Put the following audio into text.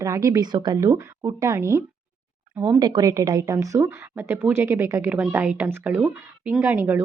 ರಾಗಿ ಬೀಸೋ ಕಲ್ಲು, ಕುಟ್ಟಾಣಿ, home decorated items ಮತ್ತು ಪೂಜೆಗೆ ಬೇಕಾಗಿರುವಂಥ ಐಟಮ್ಸ್ಗಳು, ಪಿಂಗಾಣಿಗಳು.